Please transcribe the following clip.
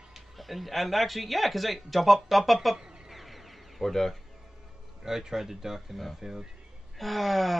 And actually, yeah, because I jump up, up, up, up. Or duck. I tried to duck and I failed.